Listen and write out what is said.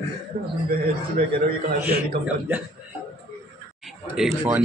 मैं कह रहा हूँ ये कहाँ से आ गई? एक फोन।